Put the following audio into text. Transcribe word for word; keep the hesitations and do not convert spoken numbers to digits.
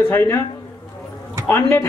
छैन। अन्य।